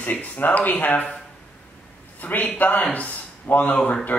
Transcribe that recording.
Now we have 3 times 1 over